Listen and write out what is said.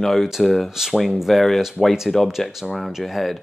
To swing various weighted objects around your head.